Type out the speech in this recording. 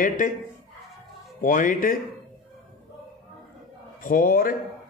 8.4।